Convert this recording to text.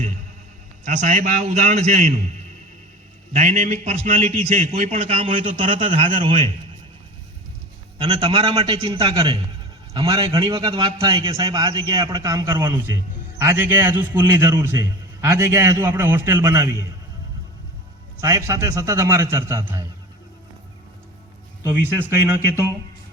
આ સાહેબ આ ઉદાહરણ છે એનું. ડાયનેમિક પર્સનાલિટી છે, કોઈ પણ કામ હોય તો તરત જ હાજર હોય અને તમારા માટે ચિંતા કરે. અમારે ઘણી વખત વાત થાય કે સાહેબ, આ જગ્યાએ આપણે કામ કરવાનું છે, આ જગ્યાએ હજુ સ્કૂલની જરૂર છે, આ જગ્યાએ હજુ આપણે હોસ્ટેલ બનાવીએ. સાહેબ સાથે સતત અમારે ચર્ચા થાય. તો વિશેષ કંઈ ન કહેતો.